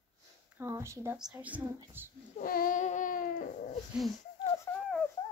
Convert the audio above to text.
Oh, she loves her so much.